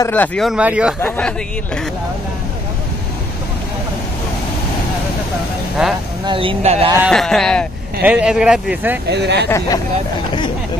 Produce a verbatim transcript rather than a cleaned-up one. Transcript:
Relación, Mario. Vamos a seguirle. Hola, hola. Una rosa para una linda, ¿Ah? Una linda dama, ¿eh? Es, es gratis, ¿eh? Es gratis, es gratis.